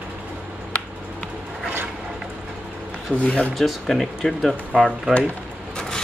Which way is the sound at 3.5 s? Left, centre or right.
Centre.